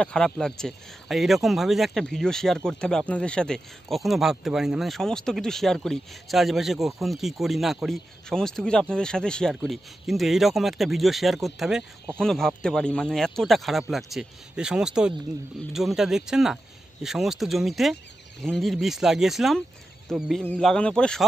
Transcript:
খারাপ লাগছে। আর এরকমভাবে যে একটা ভিডিও শেয়ার করতে হবে আপনাদের সাথে কখনো ভাবতে পারি না। মানে সমস্ত কিছু শেয়ার করি, চাষবাসে কখন কী করি না করি সমস্ত কিছু আপনাদের সাথে শেয়ার করি, কিন্তু এইরকম একটা ভিডিও শেয়ার করতে হবে কখনো ভাবতে পারি, মানে এতটা খারাপ লাগছে। এই সমস্ত জমিটা দেখছেন না, এই সমস্ত জমিতে ভেন্ডির বীজ লাগিয়েছিলাম, তো লাগানোর পরে সব।